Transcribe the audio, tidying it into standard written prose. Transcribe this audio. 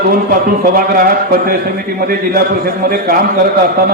2 पासून सभागृहात, पंचायत समितीमध्ये, जिल्हा परिषदमध्ये काम करत असताना.